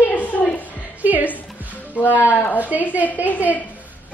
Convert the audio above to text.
Cheers. Cheers. Wow. Oh, taste it, taste it.